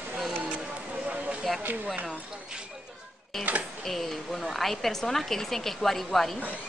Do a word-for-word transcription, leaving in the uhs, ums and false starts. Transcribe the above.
El yaku, bueno, es, eh, bueno, hay personas que dicen que es guariguari.